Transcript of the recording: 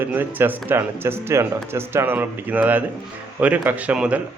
വരുന്നത് ചെസ്റ്റാണ്. ചെസ്റ്റ് കണ്ടോ, ചെസ്റ്റാണ് നമ്മൾ പിടിക്കുന്നത്. അതായത് ഒരു കക്ഷം മുതൽ